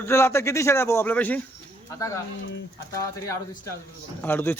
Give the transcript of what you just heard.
Total आता किती शेळ्या भाऊ आपल्यापाशी? आता का, आता तरी 38च्या आजूबाजूला. 38.